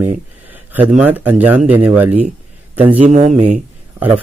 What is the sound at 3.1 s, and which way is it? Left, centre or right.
Speech, right.